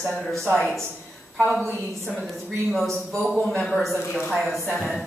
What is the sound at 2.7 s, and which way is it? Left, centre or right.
A woman's voice, centre.